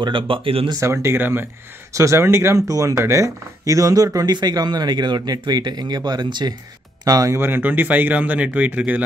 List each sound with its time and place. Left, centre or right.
0.7 s speech: right
2.0 s speech: right
7.1 s speech: right
7.3 s speech: right